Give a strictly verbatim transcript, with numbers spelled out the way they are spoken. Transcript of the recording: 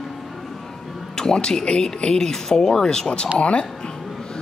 twenty-eight eighty-four is what's on it.